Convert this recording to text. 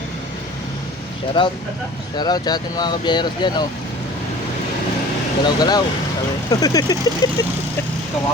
Shout out. Shout out sa ating mga kabiyaheros dyan, oh. Galaw-galaw. Sabi.